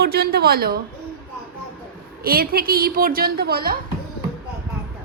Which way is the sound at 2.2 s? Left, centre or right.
Right.